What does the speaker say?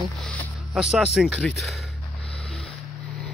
Assassin's Creed.